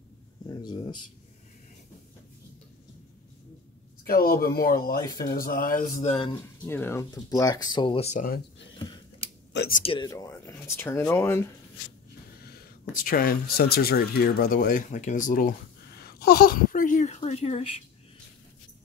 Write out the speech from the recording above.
There's this. It's got a little bit more life in his eyes than, you know, the black soulless eyes. Let's get it on. Let's turn it on. Let's try and... Sensor's right here, by the way, like in his little... Oh, right here, right here-ish.